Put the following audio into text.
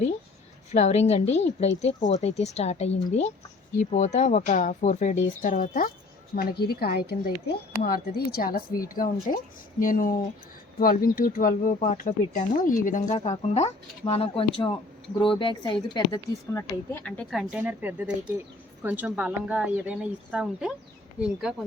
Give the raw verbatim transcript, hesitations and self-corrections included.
Flowering అండి. ఇప్పుడైతే పూత అయితే స్టార్ట్ అయ్యింది. ఈ పూత ఒక four five days తర్వాత మనకి ఇది కాయ కింద అయితే మారుతుంది. చాలా స్వీట్గా ఉంటాయి. నేను twelve into twelve పాట్లో పెట్టాను. ఈ విధంగా కాకుండా మనం కొంచెం grow bag size పెద్దది తీసుకున్నట్టయితే, అంటే కంటైనర్ పెద్దదైతే కొంచెం బలంగా ఏదైనా ఇస్తూ ఉంటే ఇంకా.